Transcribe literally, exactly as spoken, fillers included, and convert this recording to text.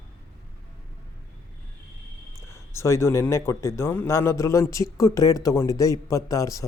So ಇದು ನಿನ್ನೆ ಕೊಟ್ಟಿದ್ದು. ನಾನು ಅದರಲ್ಲೊಂದು ಚಿಕ್ಕ ಟ್ರೇಡ್ ತೊಗೊಂಡಿದ್ದೆ ಇಪ್ಪತ್ತಾರು ಸಾವಿರ.